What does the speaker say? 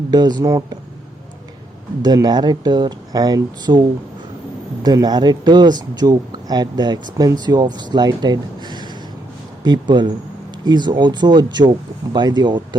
Does not the narrator, and so the narrator's joke at the expense of slighted people is also a joke by the author.